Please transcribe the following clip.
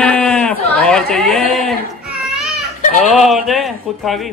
और चाहिए और दे, खुद खा गई।